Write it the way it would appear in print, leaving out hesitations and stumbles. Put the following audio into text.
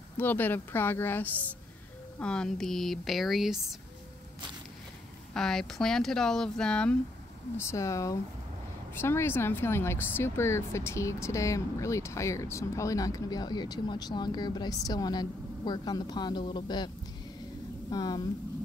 A little bit of progress on the berries. I planted all of them, so for some reason I'm feeling like super fatigued today. I'm really tired, so I'm probably not going to be out here too much longer, but I still want to work on the pond a little bit.